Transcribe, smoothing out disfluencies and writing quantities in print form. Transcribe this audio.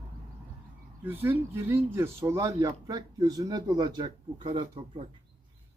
Güzün gelince solar yaprak, gözüne dolacak bu kara toprak.